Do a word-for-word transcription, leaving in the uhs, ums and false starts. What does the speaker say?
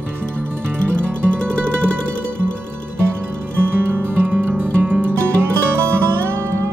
(no speech)